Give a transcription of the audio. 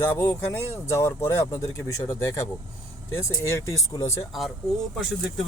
যাবো ওখানে, যাওয়ার পরে আপনাদেরকে বিষয়টা দেখাবো, ঠিক আছে। এই একটা স্কুল আছে, আর ও পাশে দেখতে।